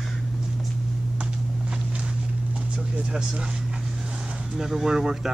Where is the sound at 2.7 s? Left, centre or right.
Right.